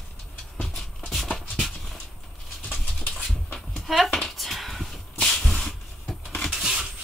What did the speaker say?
Perfect.